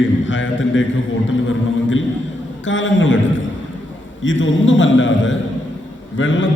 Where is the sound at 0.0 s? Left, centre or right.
Left.